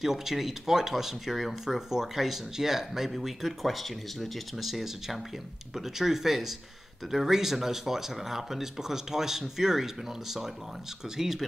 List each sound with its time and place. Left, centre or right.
0.0 s speech: centre
11.1 s speech: centre